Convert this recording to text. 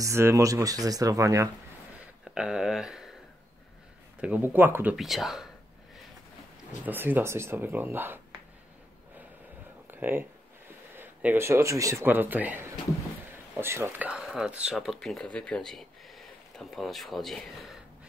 Z możliwością zainstalowania tego bukłaku do picia. Dosyć to wygląda. Ok. Jego się oczywiście wkłada tutaj od środka, ale to trzeba podpinkę wypiąć i tam ponoć wchodzi.